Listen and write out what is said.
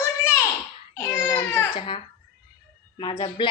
हे बघा आमचा चहा, माझा ब्लॅक.